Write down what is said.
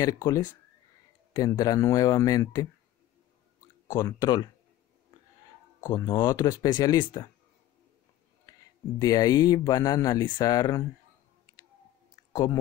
Miércoles tendrá nuevamente control con otro especialista. De ahí van a analizar cómo